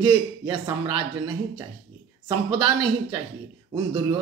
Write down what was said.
मुझे यह साम्राज्य नहीं चाहिए, संपदा नहीं चाहिए। उन।